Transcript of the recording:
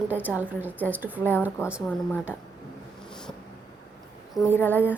ఉంటే చాలు friends, just flavour కోసం అన్నమాట. మీరు ఎలా చేస్తారు?